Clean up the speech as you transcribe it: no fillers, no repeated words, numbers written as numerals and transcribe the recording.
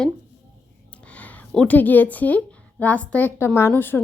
উঠে গিয়েছি, রাস্তায় একটা মানুষও।